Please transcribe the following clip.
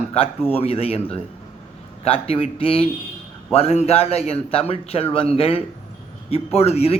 காட்டுவோம் இதை என்று காட்டிவிட்டேன். வருங்கால என் தமிழ்ச் செல்வங்கள் இப்பொழுது.